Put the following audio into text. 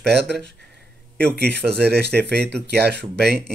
Pedras, eu quis fazer este efeito que acho bem